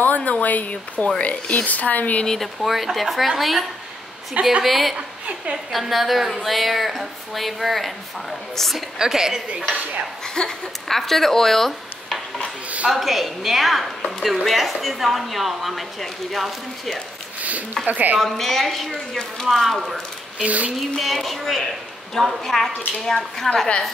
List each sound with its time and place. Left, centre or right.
0.0 s speech: left
1.7 s speech: left
2.2 s a woman's voice: centre
2.6 s a woman's voice: centre
4.6 s speech: centre
8.7 s a woman's voice: centre
9.5 s dishes: right
10.2 s speech: centre
10.9 s speech: centre
17.4 s a woman's voice: right
18.2 s speech: centre
20.4 s a sound: right
21.0 s a woman's voice: centre